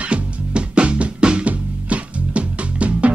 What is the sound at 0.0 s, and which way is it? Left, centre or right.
Music, right.